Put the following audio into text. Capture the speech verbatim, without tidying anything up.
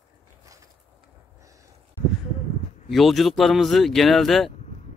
Yolculuklarımızı genelde